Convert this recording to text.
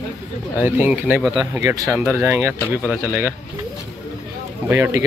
I think नहीं पता, gate से अंदर जाएंगे तभी पता चलेगा। भैया टिकट।